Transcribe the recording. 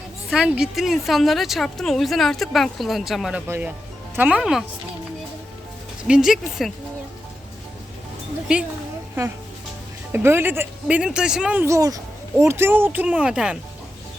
Sen gittin insanlara çarptın, o yüzden artık ben kullanacağım arabayı. Tamam mı? Binecek misin? Bin. Heh. Böyle de benim taşımam zor. Ortaya otur madem.